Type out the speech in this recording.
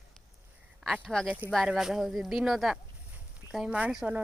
8 વાગ્યાથી 12 વાગ્યા સુધી. દીનો તા કઈ માણસોનો.